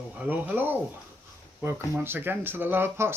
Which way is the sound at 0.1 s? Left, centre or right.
Right.